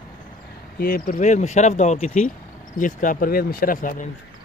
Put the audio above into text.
ये परवेज़ मुशर्रफ दौर की थी, जिसका परवेज़ मुशर्रफ साहब ने।